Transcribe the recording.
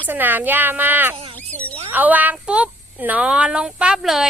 สนามหญ้ามาก เอาวางปุ๊บ นอนลงปั๊บเลย